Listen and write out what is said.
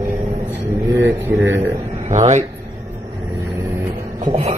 すげえ綺麗。はい。ここ。